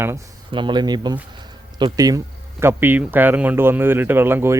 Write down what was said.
നമ്മളിനിയിപ്പം തൊട്ടിയും കപ്പിയും കയറും കൊണ്ട് വന്ന് ഇതിലിട്ട് വെള്ളം കോരി.